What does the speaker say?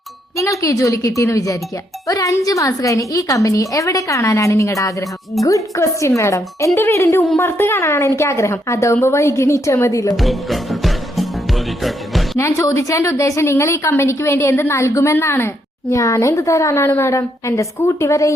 നിങ്ങൾക്ക് ഈ ജോലി കിട്ടിയെന്ന് വിചാരിക്കുക. ഒരു 5 മാസം കഴിഞ്ഞ് ഈ കമ്പനി എവിടെ കാണാനാണ് നിങ്ങളുടെ ആഗ്രഹം? Good question madam. എന്റെ വീടിന്റെ ഉമ്മർത്ത് കാണാനാണ് എനിക്ക് ആഗ്രഹം. അതാവുമ്പോ വൈകി എണീറ്റാ മതിയല്ലോ. ഞാൻ ചോദിച്ചതിന്റെ ഉദ്ദേശം നിങ്ങൾ ഈ കമ്പനിക്ക് വേണ്ടി എന്ത് നൽകുമെന്നാണ്. ഞാൻ എന്ത് തരാനാണ് മാഡം? എന്റെ സ്കൂട്ടി വരെ.